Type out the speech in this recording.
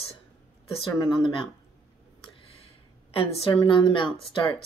The Sermon on the Mount. And the Sermon on the Mount starts.